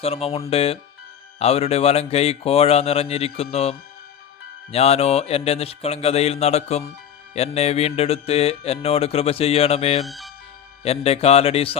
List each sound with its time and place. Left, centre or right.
0.0 s mantra: left
10.0 s speech: centre
10.8 s mantra: left